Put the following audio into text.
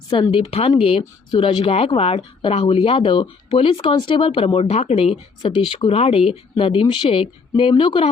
Sandeep Thange, Suraj Gaikwad, Rahul Yadav, police constable Pramod Dhakane, Satish Kurhade, Nadeem Shaikh. नेमणूक.